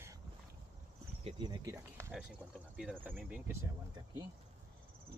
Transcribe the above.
Que tiene que ir aquí. A ver si encuentro una piedra también bien que se aguante aquí.